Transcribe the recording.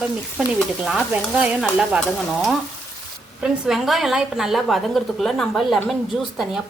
Mix பண்ணி விட்டுக்கலாம். வெங்காயம் நல்லா வதங்கணும். ஃப்ரெண்ட்ஸ், வெங்காயம்லாம் இப்போ நல்லா வதங்குறதுக்குள்ளே நம்ம லெமன் ஜூஸ் தனியாக